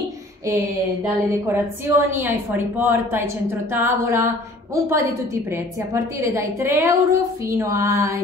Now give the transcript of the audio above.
E dalle decorazioni ai fuoriporta, ai centrotavola, un po' di tutti i prezzi, a partire dai 3 euro fino ai